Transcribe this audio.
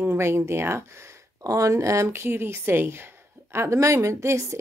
Reindeer on QVC. At the moment, this